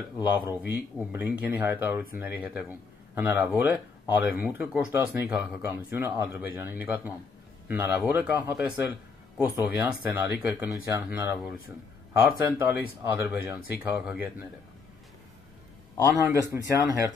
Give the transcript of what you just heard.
Լավրովի ու Բլինքենի հայտարարությունների հետևում։ Հնարավոր է Արևմուտքը կոշտացնի քաղաքականությունը Ադրբեջանի նկատմամբ։ Հնարավոր է կանխատեսել կոսովյան սցենարի կրկնության հնարավորություն, հարց են տալիս ադրբեջանցի քաղաքագետները։ Անհանգստության։